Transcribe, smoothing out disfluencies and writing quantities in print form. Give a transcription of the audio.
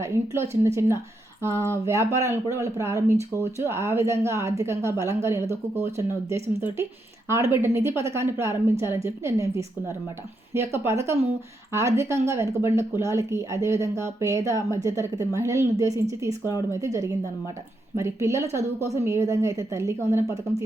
ఇంట్లో చిన్న చిన్న వ్యాపారాలను కూడా వాళ్ళు ప్రారంభించుకోవచ్చు. ఆ విధంగా ఆర్థికంగా బలంగా నిలదొక్కుకోవచ్చు అన్న ఉద్దేశంతో ఆడబిడ్డ నిధి పథకాన్ని ప్రారంభించాలని చెప్పి నిర్ణయం తీసుకున్నారన్నమాట. ఈ యొక్క పథకము ఆర్థికంగా వెనుకబడిన కులాలకి, అదేవిధంగా పేద మధ్యతరగతి మహిళలను ఉద్దేశించి తీసుకురావడం అయితే జరిగిందనమాట. మరి పిల్లల చదువు కోసం ఏ విధంగా అయితే తల్లికి వందన పథకం